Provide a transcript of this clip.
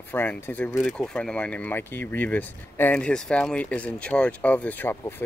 Friend. He's a really cool friend of mine named Mikey Rivas, and his family is in charge of this tropical.